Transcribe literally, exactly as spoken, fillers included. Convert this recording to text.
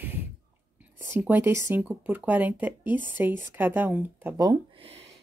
cinquenta e cinco por quarenta e seis cada um, tá bom?